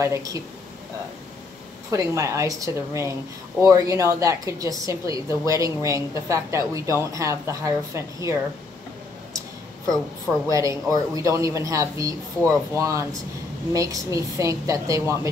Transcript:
I keep putting my eyes to the ring. Or, you know, that could just simply, the wedding ring, the fact that we don't have the Hierophant here for wedding, or we don't even have the Four of Wands, makes me think that they want me.